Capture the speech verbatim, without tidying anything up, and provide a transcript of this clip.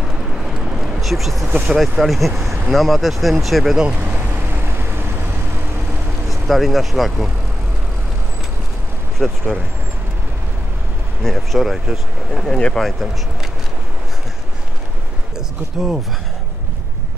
Ci wszyscy, co wczoraj stali na Matecznym, dzisiaj będą stali na szlaku. Przedwczoraj. Nie, wczoraj, przecież nie, nie pamiętam już. Jest gotowe.